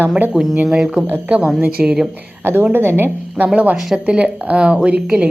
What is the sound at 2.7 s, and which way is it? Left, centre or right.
Speech, right.